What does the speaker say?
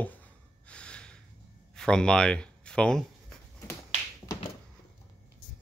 From my phone.